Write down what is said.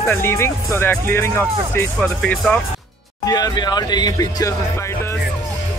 Are leaving, so they are clearing off the stage for the face-off. Here we are all taking pictures with fighters.